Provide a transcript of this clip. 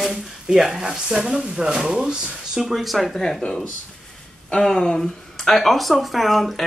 But yeah, I have 7 of those. Super excited to have those. I also found